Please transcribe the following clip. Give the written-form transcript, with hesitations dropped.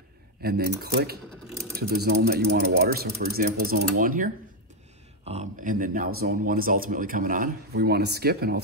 And then click to the zone that you want to water. So for example, zone 1 here. And then now zone 1 is ultimately coming on. If we want to skip and